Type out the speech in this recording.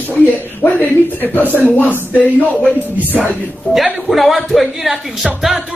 Here, when they meet a person once, they know when to describe him. Yaani kuna watu wengine akishakutana tu.